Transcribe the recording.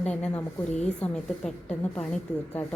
തന്നെ നമുക്ക് ഒരേ സമയത്ത് പെട്ടെന്ന് പണി തീർക്കാം കേട്ടോ.